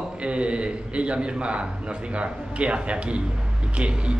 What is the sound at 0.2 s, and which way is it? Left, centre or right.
A man's voice, right.